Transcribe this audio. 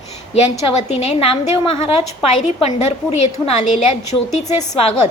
यांच्या वतीने नामदेव महाराज पायरी पंढरपूर येथून आलेल्या ज्योतीचे स्वागत.